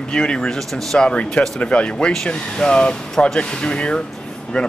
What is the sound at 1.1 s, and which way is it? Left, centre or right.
Speech, centre.